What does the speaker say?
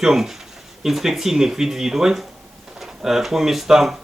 Інспекційних відвідувань по містам.